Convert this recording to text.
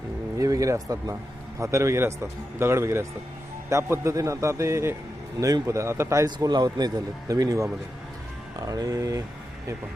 हे वगैरे असतात ना, फातर वगैरे असतात, दगड वगैरे असतात, त्या पद्धतीनं आता ते नवीन पद्धत. आता टाईल्स कोण लावत नाही झाले नवीन युगामध्ये. आणि हे पहा.